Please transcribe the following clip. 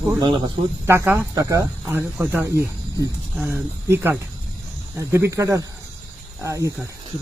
Bangla passport, টাকা, টাকা আর কয়টা card, debit card আর কার্ড।